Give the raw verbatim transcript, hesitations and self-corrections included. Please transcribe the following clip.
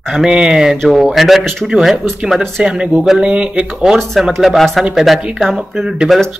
हमें जो Android studio है उसकी मदद से हमने गूगल ने एक और मतलब आसानी पैदा की कि हम अपने डेवलप।